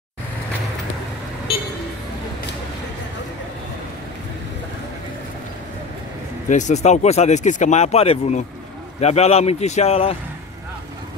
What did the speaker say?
Trebuie să stau cu ăsta deschis, că mai apare vreunul. De-abia l-am închis și ăla.